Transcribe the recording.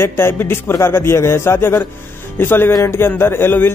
Type भी disc प्रकार का दिया गया है। साथ ही अगर इस वाले वेरिएंट के अंदर एलोविल